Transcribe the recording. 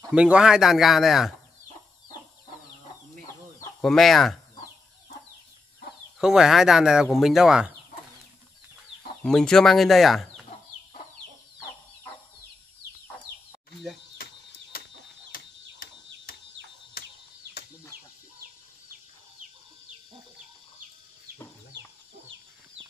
Mình có hai đàn gà này à? Của mẹ à? Không phải hai đàn này là của mình đâu à? Mình chưa mang lên đây à?